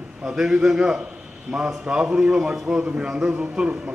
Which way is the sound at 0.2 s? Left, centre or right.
Centre.